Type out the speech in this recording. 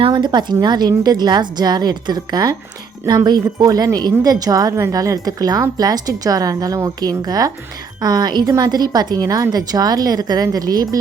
நான் வந்து பார்த்திங்கன்னா 2 கிளாஸ் ஜார் எடுத்திருக்கேன். நம்ம இது போல் எந்த ஜார் வேணாலும் எடுத்துக்கலாம். பிளாஸ்டிக் ஜாராக இருந்தாலும் ஓகேங்க. இது மாதிரி பார்த்திங்கன்னா அந்த ஜாரில் இருக்கிற இந்த லேபிளை.